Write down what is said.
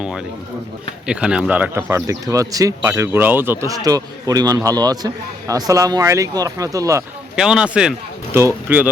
আলাইকুম। এখানে আমরা আর একটা পাট দেখতে পাচ্ছি, পাটের গোড়াও যথেষ্ট পরিমাণ ভালো আছে। আসসালামু আলাইকুম রহমতুল্লাহ, কেমন আছেন? তো প্রিয়।